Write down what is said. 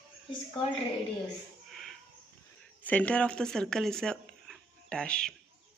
Is called radius. Center of the circle is a dash.